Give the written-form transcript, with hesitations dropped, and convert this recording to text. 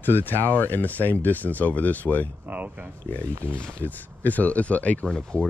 To the tower and the same distance over this way. Oh, okay. Yeah, you can. It's an acre and a quarter.